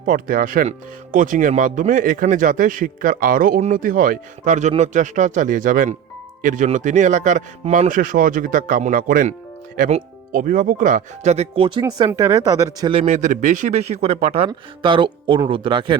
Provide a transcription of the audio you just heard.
পড়তে আসেন। কোচিংয়ের মাধ্যমে এখানে যাতে শিক্ষার আরও উন্নতি হয় তার জন্য চেষ্টা চালিয়ে যাবেন। এর জন্য তিনি এলাকার মানুষের সহযোগিতা কামনা করেন এবং অভিভাবকরা যাতে কোচিং সেন্টারে তাদের ছেলে মেয়েদের বেশি বেশি করে পাঠান তারও অনুরোধ রাখেন।